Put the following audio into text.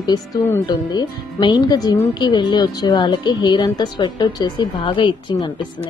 అనిపిస్తూ ఉంటుంది. మెయిన్గా జిమ్కి వెళ్ళి వచ్చే వాళ్ళకి హెయిర్ అంతా స్వెట్ వచ్చేసి బాగా ఇచ్చింగ్ అనిపిస్తుంది.